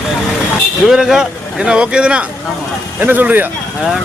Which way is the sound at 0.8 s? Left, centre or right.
Centre.